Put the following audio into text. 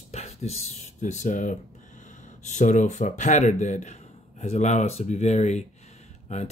sort of pattern that has allowed us to be very